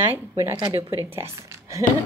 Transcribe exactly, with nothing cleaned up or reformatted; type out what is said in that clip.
We're not gonna do pudding test.